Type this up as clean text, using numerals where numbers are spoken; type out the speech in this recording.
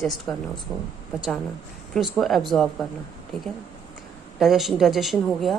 Digest करना, उसको पचाना, फिर उसको एब्जॉर्ब करना, ठीक है। डाइजेशन हो गया।